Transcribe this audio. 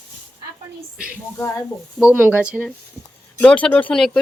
મોંઘા બહુ. બહુ મોંઘા છે ને. 150 150નું એક.